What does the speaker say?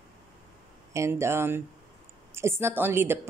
And it's not only the